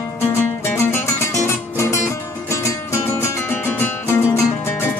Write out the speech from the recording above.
(no speech)